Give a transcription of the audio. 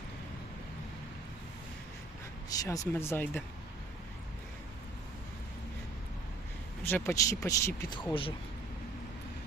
Зараз ми зайдемо. Вже почти-почти підходжу.